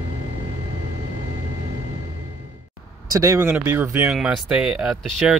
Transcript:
Today we're going to be reviewing my stay at the Sheraton.